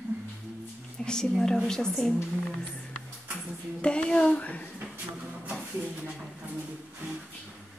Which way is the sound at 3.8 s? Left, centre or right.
Centre.